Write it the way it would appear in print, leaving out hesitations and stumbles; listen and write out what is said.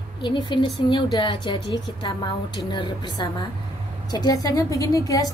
Ini finishingnya udah jadi, kita mau dinner bersama. Jadi hasilnya begini guys.